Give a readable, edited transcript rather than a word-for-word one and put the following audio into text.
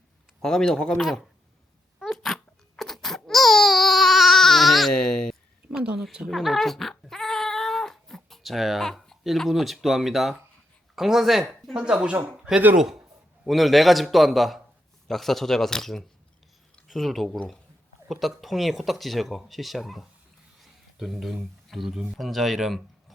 과감히 넣어, 과감히 넣어. 에헤이. 좀만 더 넣자. 좀만 넣자. 자, 1분 후 집도합니다. 강 선생, 환자 모셔. 베드로, 오늘 내가 집도한다. 약사 처제가 사준 수술 도구로 통이 코딱지 제거 실시한다. 둔둔 두루둔. 환자 이름.